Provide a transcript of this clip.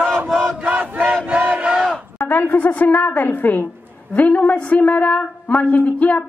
Κάθε μέρα. Αδέλφοι και συνάδελφοι, δίνουμε σήμερα μαχητική